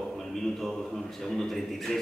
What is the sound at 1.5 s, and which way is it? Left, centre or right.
Speech, centre.